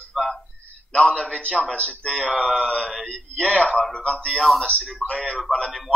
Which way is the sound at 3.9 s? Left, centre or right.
Left.